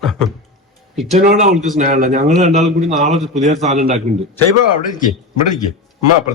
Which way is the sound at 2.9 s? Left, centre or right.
Centre.